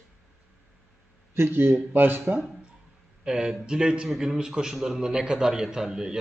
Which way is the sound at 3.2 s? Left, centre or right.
Centre.